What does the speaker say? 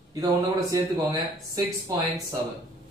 இதை ஒண்ணு கூட சேர்த்துக்கோங்க, 6.7.